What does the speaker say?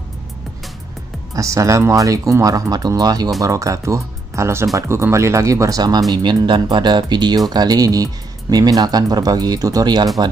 Assalamualaikum warahmatullahi wabarakatuh. Halo sobatku, kembali lagi bersama Mimin, dan pada video kali ini Mimin akan berbagi tutorial pada